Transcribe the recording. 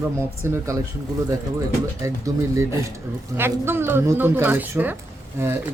আমরা মপসিনের কালেকশনগুলো দেখাবো, এগুলো একদমই লেটেস্ট একদম নতুন কালেকশন। আসছে।